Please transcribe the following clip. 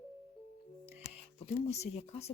Подивимося, яка